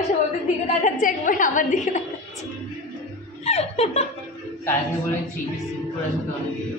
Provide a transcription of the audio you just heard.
ওদের দিকে তাকাচ্ছে, একবার আমার দিকে তাকাচ্ছে। কালকে বলে three piece suit করে আছে তো অনেক।